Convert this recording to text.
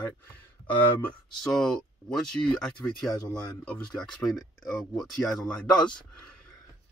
Right. So once you activate TIS Online, obviously I explained what TIS Online does.